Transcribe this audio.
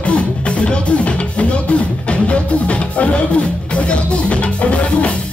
Òjòkù, òjòkù, òjòkù, òjòkù, òjòkù, òjòkù.